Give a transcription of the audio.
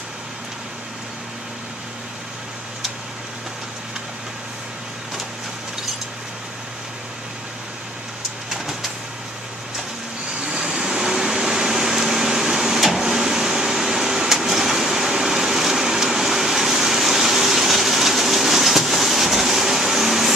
(no speech)